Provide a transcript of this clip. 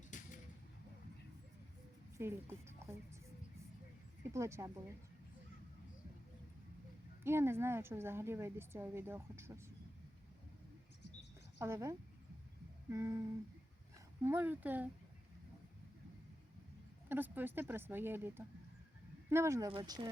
Ще й лікоть чухається. І плече болить. Я не знаю, чи взагалі вийде з цього відео хоч щось. Але ви можете розповісти про своє літо. Неважливо, чи